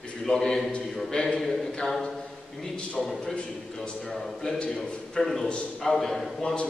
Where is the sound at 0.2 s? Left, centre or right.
Centre.